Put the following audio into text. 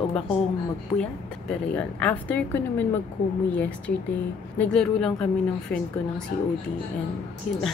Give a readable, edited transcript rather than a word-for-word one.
Akong magpuyat. Pero yun, after ko naman mag-Kumu yesterday, naglaro lang kami ng friend ko ng COD and yun na.